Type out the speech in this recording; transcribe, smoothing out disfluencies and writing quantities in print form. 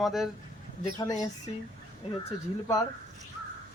আমাদের যেখানে এসছি এই হচ্ছে ঝিলপাড়।